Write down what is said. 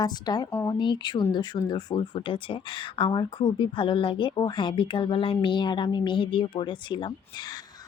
গাছটায় অনেক সুন্দর সুন্দর ফুল ফুটেছে, আমার খুবই ভালো লাগে। ও হ্যাঁ, বিকালবেলায় মেয়ে আর আমি মেহেদিও পরেছিলাম।